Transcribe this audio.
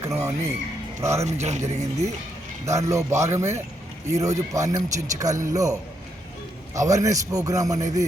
కార్యక్రమాన్ని ప్రారంభించడం జరిగింది. దానిలో భాగమే ఈరోజు పాణ్యం చెంచు కాలనీలో అవేర్నెస్ ప్రోగ్రాం అనేది.